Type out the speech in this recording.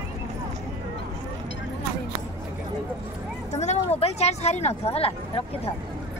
ତମେ ତମ mobile charge ସାରି ନଥ ହେଲା, ରଖିଥାଅ।